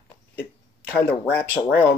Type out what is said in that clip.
It kind of wraps around.